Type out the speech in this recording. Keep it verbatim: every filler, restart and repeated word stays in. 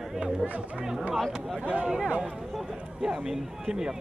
There's a timeout. Yeah, I mean, Kimmy.